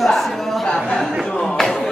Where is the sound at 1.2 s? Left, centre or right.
Centre.